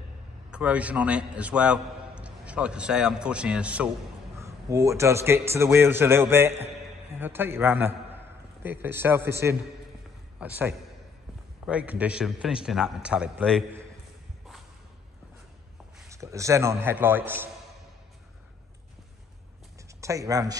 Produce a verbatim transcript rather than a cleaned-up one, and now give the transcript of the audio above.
Corrosion on it as well. Just like I say, unfortunately, the salt water does get to the wheels a little bit. I'll take you around the vehicle itself. It's in, like I say, great condition, finished in that metallic blue. It's got the xenon headlights. Just take you around.